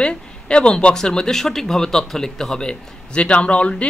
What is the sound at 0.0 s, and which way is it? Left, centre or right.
A man's voice, centre.